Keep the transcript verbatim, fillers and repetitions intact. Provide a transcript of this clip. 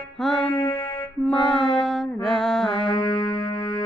हमारा।